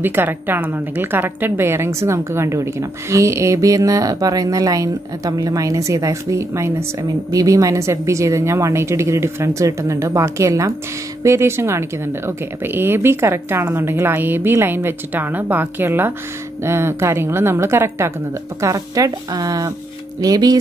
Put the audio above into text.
B correct ആണെന്നുണ്ടെങ്കിൽ corrected bearings നമുക്ക് കണ്ടുപിടിക്കണം. ഈ AB എന്ന് പറയുന്ന ലൈൻ തമ്മിൽ മൈനസ് ചെയ്ത FB minus, I mean BB minus FB ചെയ്ത് കഴിഞ്ഞാൽ 180 ഡിഗ്രി ഡിഫറൻസ് കിട്ടുന്നുണ്ട്. ബാക്കിയെല്ലാം വേരിയേഷൻ കാണിക്കുന്നുണ്ട്. ഓക്കെ, അപ്പോൾ AB correct ആണെന്നുണ്ടെങ്കിൽ ആ AB line വെച്ചിട്ടാണ് ബാക്കിയുള്ള കാര്യങ്ങൾ നമ്മൾ കറക്റ്റ് ആക്കുന്നത്. അപ്പോൾ corrected AB.